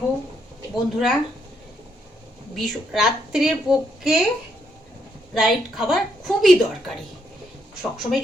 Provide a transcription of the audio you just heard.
বন্ধুরা, রাত্রের পক্ষে রাইট খাবার খুবই দরকারি। সবসময়।